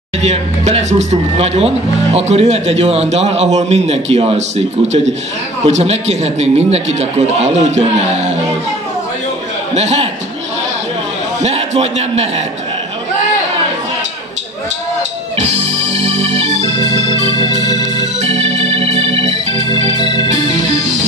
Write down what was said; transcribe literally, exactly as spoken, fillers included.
Egy ilyen belezúztunk nagyon, akkor jöhet egy olyan dal, ahol mindenki alszik. Úgyhogy, hogyha megkérhetnénk mindenkit, akkor aludjon el. Mehet? Mehet vagy nem mehet?